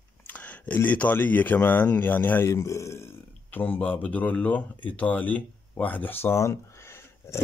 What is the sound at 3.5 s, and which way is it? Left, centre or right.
Speech, left.